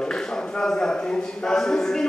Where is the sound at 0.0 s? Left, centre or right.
Centre.